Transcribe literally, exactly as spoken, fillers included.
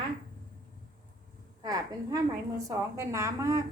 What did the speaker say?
ค่ะ เป็นผ้าไหมมือสองแต่หนามาก